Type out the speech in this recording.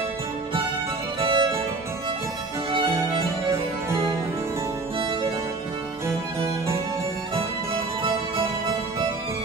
(no speech)